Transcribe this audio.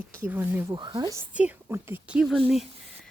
Такі вони вухасті, отакі вони.